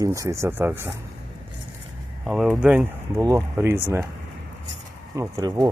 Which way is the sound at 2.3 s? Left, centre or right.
Centre.